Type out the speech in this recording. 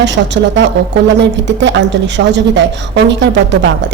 সচ্ছলতা ও কল্যাণের ভিত্তিতে আঞ্চলিক সহযোগিতায় অঙ্গীকারবদ্ধ বাংলাদেশ।